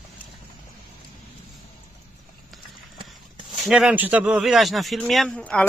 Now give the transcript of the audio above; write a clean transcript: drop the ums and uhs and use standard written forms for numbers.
Nie wiem, czy to było widać na filmie, ale